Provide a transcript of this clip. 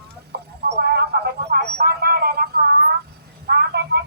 เอาไปเอากลับไปบูชาที่บ้านได้เลยนะคะ น้ำไปใช้